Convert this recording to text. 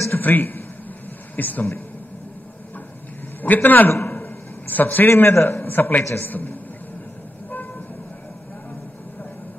Free ఇస్తుంది, విత్తనాలు subsidy మీద సప్లై చేస్తుంది.